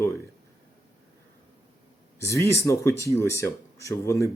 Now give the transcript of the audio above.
Звісно, хотілося б, щоб вони